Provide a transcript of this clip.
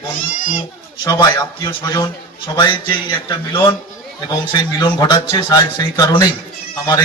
বন্ধুত্ব, সবাই আত্মীয় স্বজন সবাই যে একটা মিলন এবং সেই মিলন ঘটাচ্ছে, সেই কারণেই আমার।